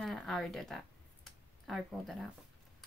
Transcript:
I already did that. I already pulled that out.